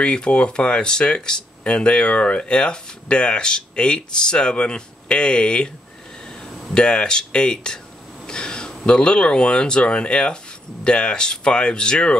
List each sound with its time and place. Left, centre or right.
0.0 s speech: centre
6.7 s speech: centre